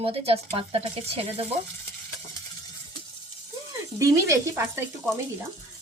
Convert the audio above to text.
মধ্যে জাস্ট পাস্তাটাকে ছেড়ে দেবো। ডিমই বেশি, পাস্তা একটু কমই দিলাম।